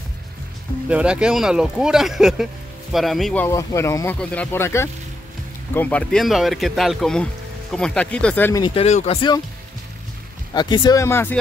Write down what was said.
De verdad que es una locura para mí, guau. Bueno, vamos a continuar por acá compartiendo a ver qué tal, cómo está Quito. Este es el Ministerio de Educación. Aquí se ve más así.